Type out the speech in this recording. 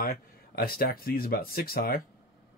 I stacked these about 6 high.